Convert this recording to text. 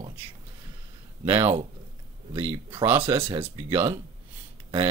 Now, the process has begun, and